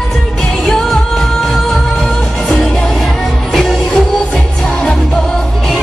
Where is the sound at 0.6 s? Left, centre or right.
Centre.